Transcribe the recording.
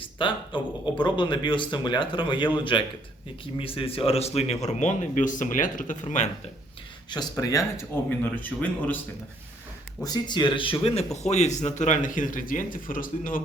Та оброблена біостимуляторами Yellow Jacket, які містять рослинні гормони, біостимулятори та ферменти, що сприяють обміну речовин у рослинах. Усі ці речовини походять з натуральних інгредієнтів рослинного.